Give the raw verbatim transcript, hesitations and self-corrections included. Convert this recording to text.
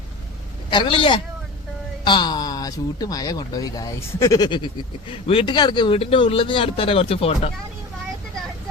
ഇറങ്ങണില്ലേ? ആ ഷൂട്ട് മഴ കൊണ്ടുപോയി ഗായ്സ്. വീട്ടിൽ കിടക്ക്, വീട്ടിന്റെ ഉള്ളിൽ നിന്ന് ഞാൻ എടുത്തരാം കുറച്ച് ഫോട്ടോ. ഞാൻ ഈ മഴയത്ത് ഡാൻസ്.